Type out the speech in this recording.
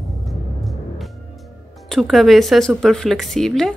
Su cabeza es súper flexible.